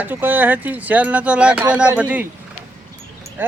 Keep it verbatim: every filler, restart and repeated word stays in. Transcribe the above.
તું કયો હેથી સેલ નતો લાગતો ને આ બધી.